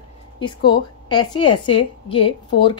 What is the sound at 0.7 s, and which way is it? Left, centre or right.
A woman's voice, centre.